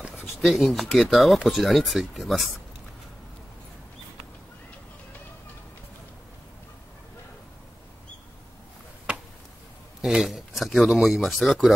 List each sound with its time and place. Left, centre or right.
0.1 s speech: centre
10.0 s speech: centre